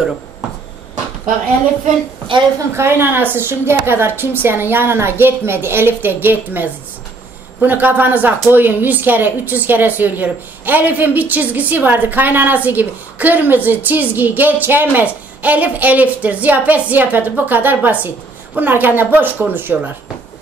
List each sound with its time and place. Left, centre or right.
2.7 s a woman's voice: right